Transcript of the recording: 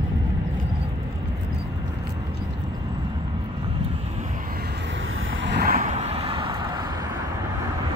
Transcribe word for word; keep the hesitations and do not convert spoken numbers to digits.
(no speech)